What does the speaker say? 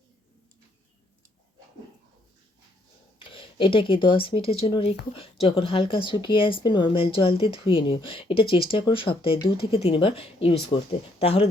এটাকে 10 মিনিটের জন্য রেখো। যখন হালকা শুকিয়ে আসবে নর্মাল জল দিয়ে ধুয়ে নিও। এটা চেষ্টা করো সপ্তাহে 2 থেকে 3 বার ইউজ করতে, তাহলে।